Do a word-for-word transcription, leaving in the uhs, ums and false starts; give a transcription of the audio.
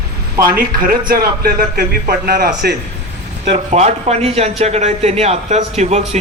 पाणी खरंच जर आपल्याला कमी पडणार असेल तर पाट पाणी ज्यांच्याकडे आहे त्यांनी आत्ताच ठिबक.